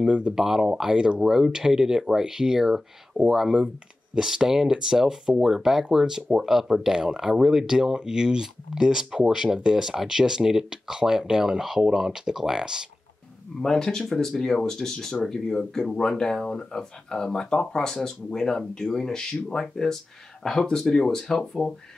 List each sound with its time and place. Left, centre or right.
0.0 s speech: centre
13.6 s speech: centre